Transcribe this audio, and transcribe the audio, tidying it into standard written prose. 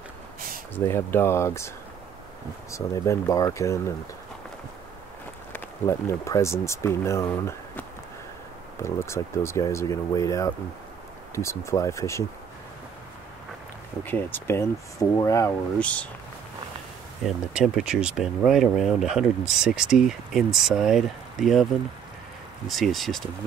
because they have dogs. So they've been barking and letting their presence be known. But it looks like those guys are going to wade out and do some fly fishing. Okay, it's been 4 hours and the temperature's been right around 160 inside the oven. You can see it's just a